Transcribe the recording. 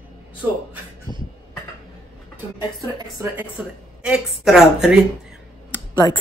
So, come extra, extra, extra, extra very like.